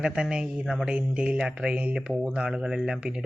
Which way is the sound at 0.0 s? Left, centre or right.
Centre.